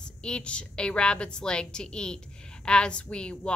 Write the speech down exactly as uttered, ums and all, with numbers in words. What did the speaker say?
Each a rabbit's leg to eat as we walked.